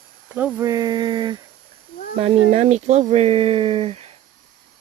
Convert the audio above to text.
Clover. Mami, Mami Clover.